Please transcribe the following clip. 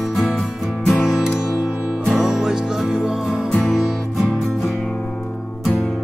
Always love you all.